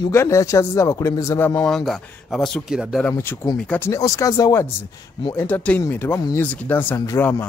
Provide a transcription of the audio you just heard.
Uganda yakyaziza abakulembeze b'amawanga abasukkira ddala mu 100. Kati ne Oscars Awards mu entertainment oba mu music, dance and drama.